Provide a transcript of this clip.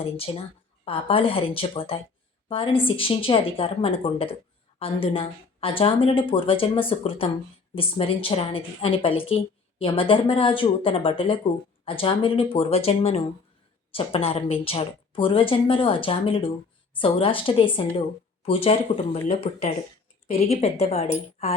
స్మరించినా పాపాలు హరించిపోతాయి. వారిని శిక్షించే అధికారం మనకుండదు. అందున అజామిళుని పూర్వజన్మ సుకృతం విస్మరించరానిది అని పలికి యమధర్మరాజు తన భటులకు అజామిళుని పూర్వజన్మను చెప్పనారంభించాడు. పూర్వజన్మలో అజామిళుడు సౌరాష్ట్ర దేశంలో పూజారి కుటుంబంలో పుట్టాడు. పెరిగి పెద్దవాడై ఆ